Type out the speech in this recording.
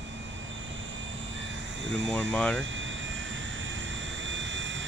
A little more modern.